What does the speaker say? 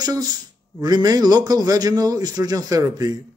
Options remain local vaginal estrogen therapy.